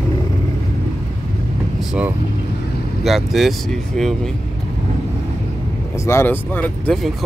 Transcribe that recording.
So, got this, you feel me? There's a lot of different